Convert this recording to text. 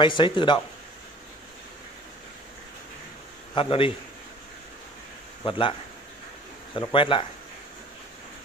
Máy sấy tự động. Tắt nó đi, bật lại cho nó quét lại.